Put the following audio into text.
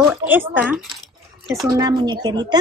Esta, que es una muñequerita.